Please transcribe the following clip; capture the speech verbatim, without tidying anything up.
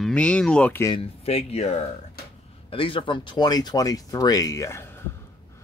Mean looking figure. And these are from twenty twenty-three.